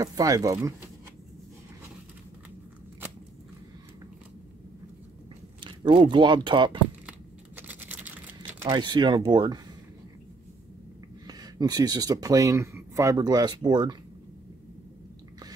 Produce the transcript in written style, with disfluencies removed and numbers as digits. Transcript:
Five of them. They're a little Globtop IC on a board. You can see it's just a plain fiberglass board.